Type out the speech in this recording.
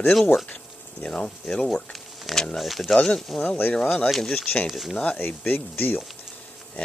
It'll work, you know, it'll work. And if it doesn't, well, later on I can just change it. Not a big deal.